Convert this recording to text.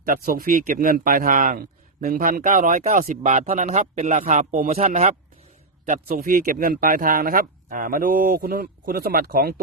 จัดส่งฟรีเก็บเงินปลายทาง 1,990 บาทเท่านั้นครับ เป็นราคาโปรโมชั่นนะครับ จัดส่งฟรีเก็บเงินปลายทางนะครับมาดูคุณสมบัติของ